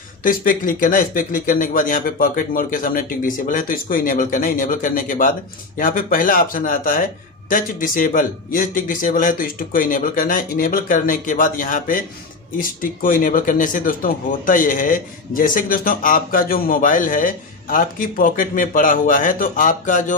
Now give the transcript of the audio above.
तो इस पर क्लिक करना है। इस पर क्लिक करने के बाद यहाँ पे पॉकेट मोड के सामने टिक डिसेबल है तो इसको इनेबल करना है। इनेबल करने के बाद यहाँ पे पहला ऑप्शन आता है टच डिसेबल, ये टिक डिसेबल है तो इस टिक को इनेबल करना है। इनेबल करने के बाद यहाँ पे इस टिक को इनेबल करने से दोस्तों होता यह है, जैसे कि दोस्तों आपका जो मोबाइल है आपकी पॉकेट में पड़ा हुआ है तो आपका जो